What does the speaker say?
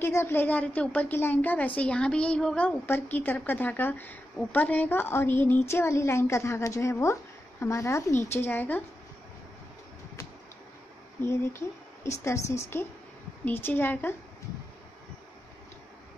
की तरफ ले जा रहे थे ऊपर की लाइन का, वैसे यहाँ भी यही होगा। ऊपर की तरफ का धागा ऊपर रहेगा और ये नीचे वाली लाइन का धागा जो है वो हमारा अब नीचे जाएगा। ये देखिए इस तरह से इसके नीचे जाएगा।